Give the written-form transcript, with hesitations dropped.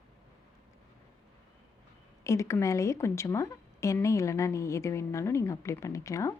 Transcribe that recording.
இதுக்கு மேலேயே கொஞ்சமாக எண்ணெய் இல்லைன்னா நீ எது வேணுனாலும் நீங்கள் அப்ளை பண்ணிக்கலாம்.